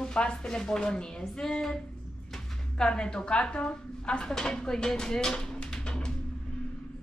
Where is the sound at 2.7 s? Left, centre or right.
Centre.